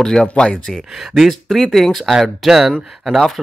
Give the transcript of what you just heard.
4G or 5G. These three things I have done, and after